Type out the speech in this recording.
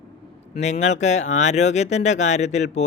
നിങ്ങൾക്ക് ആരോഗ്യത്തിൻ്റെ കാര്യത്തിൽ.